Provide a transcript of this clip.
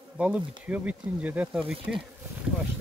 Balı bitiyor. Bitince de tabii ki başlıyor.